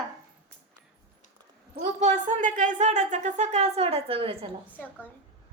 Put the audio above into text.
उपवास संध्याकाळी सोडायचा का सकाळ सोडायचा उद्याच्याला? सकाळ.